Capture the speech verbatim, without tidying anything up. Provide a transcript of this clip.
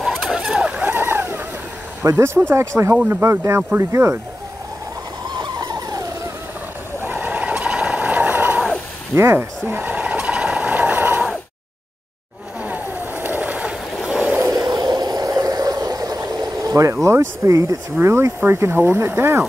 But this one's actually holding the boat down pretty good. Yeah, see? But at low speed, it's really freaking holding it down.